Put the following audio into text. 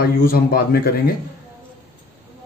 Use हम बाद में करेंगे।